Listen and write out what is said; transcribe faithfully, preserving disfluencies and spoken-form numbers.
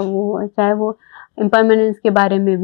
वो चाहे वो इम्परमानेंस के बारे में।